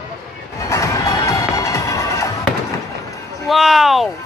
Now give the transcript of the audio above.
Wow!